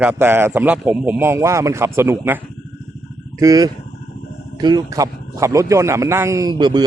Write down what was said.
ครับแต่สำหรับผมผมมองว่ามันขับสนุกนะ คือขับรถยนต์อ่ะมันนั่งเบื่อเบื่อ